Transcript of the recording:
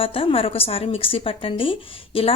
తర్వాత మరొకసారి మిక్సీ పట్టండి. ఇలా.